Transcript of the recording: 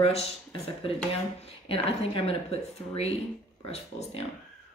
Brush as I put it down, and I think I'm gonna put 3 brushfuls down.